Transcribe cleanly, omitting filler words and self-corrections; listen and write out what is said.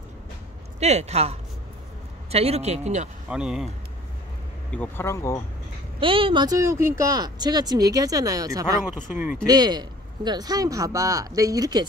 네, 다. 자, 이렇게 그냥. 아니, 이거 파란 거. 네, 맞아요. 그러니까 제가 지금 얘기하잖아요. 자, 이 파란 것도 수미 밑에. 네. 그러니까 사장님 봐봐. 네, 이렇게.